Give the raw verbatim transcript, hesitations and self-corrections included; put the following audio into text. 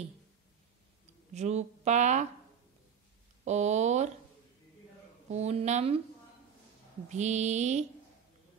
रूपा और पूनम भी।